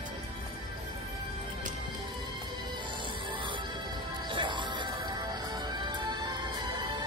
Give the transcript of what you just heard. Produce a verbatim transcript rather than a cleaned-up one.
(no speech)